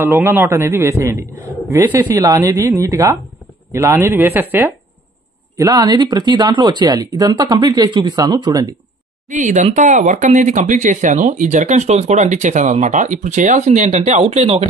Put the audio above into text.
లొంగ నాట్ అనేది వేసేయండి. వేసేసి ఇలా అనేది నీట్గా ఇలా అనేది వేసేస్తే ఇలా అనేది ప్రతి దాంట్లో వచ్చేయాలి. ఇదంతా కంప్లీట్ చేసి చూపిస్తాను చూడండి. ఇదంతా వర్క్ అనేది కంప్లీట్ చేశాను. ఈ జర్కన్ స్టోన్స్ కూడా అంటించేసాను అనమాట. ఇప్పుడు చేయాల్సింది ఏంటంటే అవుట్లైన్ ఒకటి.